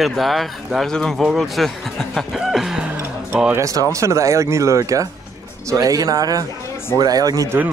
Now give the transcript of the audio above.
Daar zit een vogeltje. Oh, restaurants vinden dat eigenlijk niet leuk, hè? Zo eigenaren mogen dat eigenlijk niet doen.